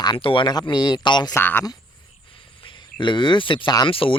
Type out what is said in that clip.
3 ตัวนะครับ มีตอง 3 หรือ 13 0